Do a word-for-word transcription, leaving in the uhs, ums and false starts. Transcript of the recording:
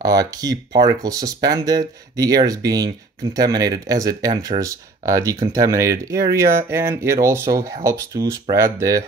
uh, keep particles suspended. The air is being contaminated as it enters uh, the contaminated area, and it also helps to spread the